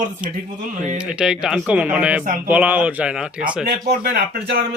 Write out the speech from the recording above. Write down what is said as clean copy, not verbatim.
ঠিক মতন, মানে এটা একটা আনকমন, মানে বলাও যায় না, ঠিক আছে। আপনি পড়বেন আপনার জেলার।